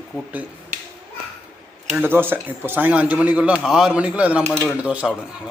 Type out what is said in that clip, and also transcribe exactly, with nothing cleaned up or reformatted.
கூட்டு, ரெண்டு தோசை. இப்போ சாயங்காலம் அஞ்சு மணிக்குள்ளே, ஆறு மணிக்குள்ளே அது நம்ம மறுபடியும் ரெண்டு தோசை சாப்பிடுவேன்.